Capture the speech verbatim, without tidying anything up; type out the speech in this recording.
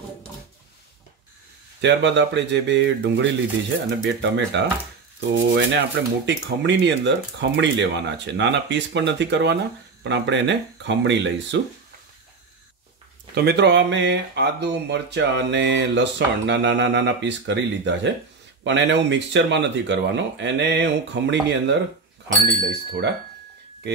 ત્યારબાદ આપણે જે બે ડુંગળી લીધી છે અને બે ટમેટાં, તો એને આપણે મોટી ખમણીની અંદર ખમણી લેવાના છે. નાના પીસ પણ નથી કરવાના, પણ આપણે એને ખમણી લઈશું. તો મિત્રો, આ મેં આદુ, મરચાં અને લસણના નાના નાના પીસ કરી લીધા છે, પણ એને હું મિક્સચરમાં નથી કરવાનો, એને હું ખમણીની અંદર ખાંડી લઈશ થોડા. કે.